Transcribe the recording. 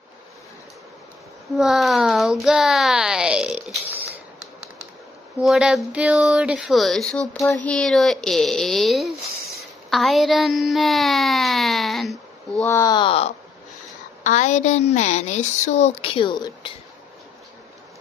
Wow, guys, what a beautiful superhero is Iron Man. Wow, Iron Man is so cute.